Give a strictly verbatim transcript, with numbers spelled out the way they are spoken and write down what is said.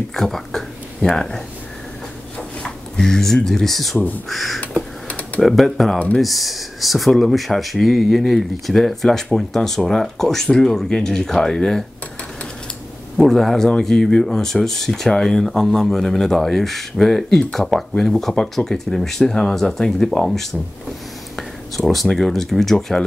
Kapak. Yani yüzü derisi soyulmuş. Ve Batman abimiz sıfırlamış her şeyi. Yeni elli ikide Flashpoint'tan sonra koşturuyor gencecik haliyle. Burada her zamanki gibi bir ön söz, hikayenin anlam ve önemine dair ve ilk kapak. Beni bu kapak çok etkilemişti. Hemen zaten gidip almıştım. Sonrasında gördüğünüz gibi Joker'le